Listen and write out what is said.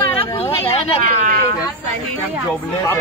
Jobless.